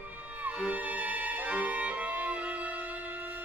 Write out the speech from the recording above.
(no speech)